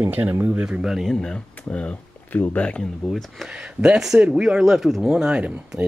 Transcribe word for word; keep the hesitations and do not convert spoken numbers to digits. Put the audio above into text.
We can kind of move everybody in now. Uh, fill back in the voids. That said, we are left with one item.